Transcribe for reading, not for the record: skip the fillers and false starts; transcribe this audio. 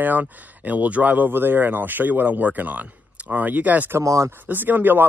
And we'll drive over there and I'll show you what I'm working on. All right, you guys come on. This is going to be a lot